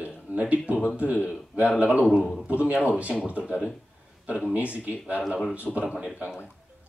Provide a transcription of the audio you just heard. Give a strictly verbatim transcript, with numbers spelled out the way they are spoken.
நடிப்பு வந்து வேறு லெவலில் ஒரு ஒரு புதுமையான ஒரு விஷயம் கொடுத்துருக்காரு. பிறகு மியூசிக்கு வேறு லெவல் சூப்பராக பண்ணியிருக்காங்க.